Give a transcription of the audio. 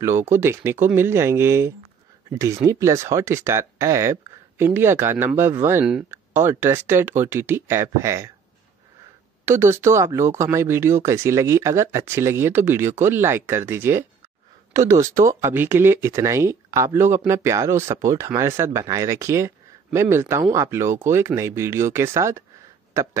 लोगों को देखने को मिल जाएंगे। Disney plus Hotstar app India का नंबर 1 और trusted OTT app है। तो दोस्तों, आप लोगों को हमारी वीडियो कैसी लगी? अगर अच्छी लगी है तो वीडियो को लाइक कर दीजिए। तो दोस्तों, अभी के लिए इतना ही। आप लोग अपना प्यार और सपोर्ट हमारे साथ बनाए रखिए। मैं मिलता हूं आप लोगों को एक नई वीडियो के साथ। तब तक।